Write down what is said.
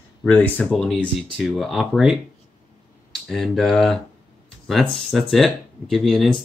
Really simple and easy to operate. And that's it. Give you an